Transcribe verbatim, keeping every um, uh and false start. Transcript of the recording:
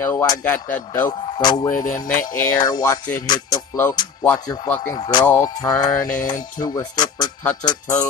Know I got that dough. Throw it in the air, watch it hit the flow. Watch your fucking girl turn into a stripper, touch her toe.